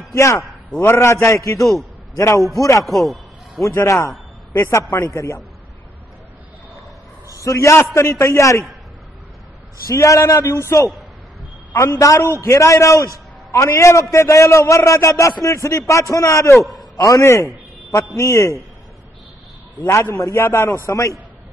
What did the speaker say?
ત્યાં વરરાજાએ કીધું, જરા ઊભું રાખો, હું જરા પેશાબ પાણી કરી આવું. સૂર્યાસ્તની તૈયારી, શિયાળાના દિવસો, અંધારું ઘેરાઈ રહ્યું છે અને એ વખતે ગયેલો વરરાજા 10 મિનિટ સુધી પાછો ના આવ્યો અને પત્નીએ લાજ મર્યાદાનો સમય.